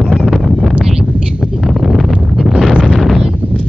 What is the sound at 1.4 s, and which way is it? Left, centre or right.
Wind noise, centre.